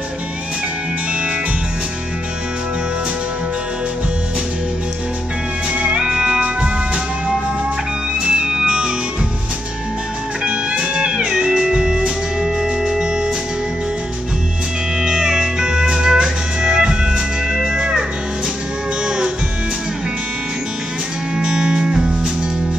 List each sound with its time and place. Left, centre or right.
5.8 s music: right
8.2 s music: centre
10.4 s music: right
15.0 s music: centre
19.0 s music: right
21.4 s music: right